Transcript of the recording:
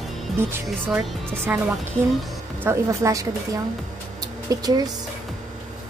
Beach Resort sa San Joaquin. So, ipa-flash ko dito yung pictures.